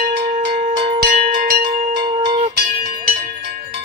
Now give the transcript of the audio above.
(no speech)